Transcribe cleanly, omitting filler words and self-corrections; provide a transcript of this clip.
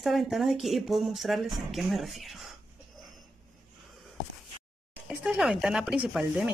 Esta ventana de aquí y puedo mostrarles a qué me refiero. Esta es la ventana principal de mi